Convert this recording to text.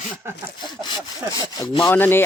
Ug mao na ni.